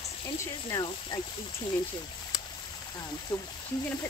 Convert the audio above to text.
Inches? No, like 18 inches. So she's gonna put